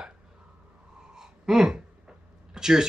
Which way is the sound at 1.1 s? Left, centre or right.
Centre.